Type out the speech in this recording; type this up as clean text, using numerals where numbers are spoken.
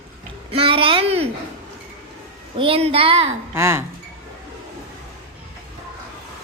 மரம் உயர்ந்தா. ஆ.